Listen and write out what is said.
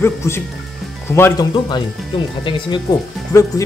999마리 정도? 아니, 좀 과장이 심했고 990.